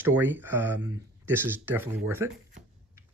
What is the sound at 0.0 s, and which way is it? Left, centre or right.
Speech, centre.